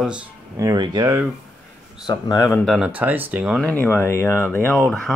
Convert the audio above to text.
Here we go. Something I haven't done a tasting on anyway. The old